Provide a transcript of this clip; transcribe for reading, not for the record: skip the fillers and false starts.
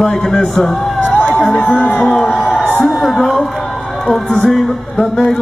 Spijkenisse. En ik vind het gewoon super dope om te zien dat Nederland.